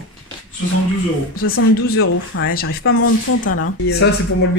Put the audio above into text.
72 euros. 72 euros. Ouais, j'arrive pas à me rendre compte, hein, là. Ça, c'est pour moi le